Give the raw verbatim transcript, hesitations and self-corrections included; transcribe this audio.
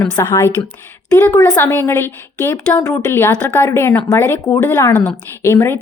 സഹായിക്കും. തിരക്കുള്ള സമയങ്ങളിൽ കേപ്പ് ടൗൺ റൂട്ടിൽ യാത്രക്കാരുടെ എണ്ണം വളരെ കൂടുതലാണെന്നും എമിറേറ്റ്സ്.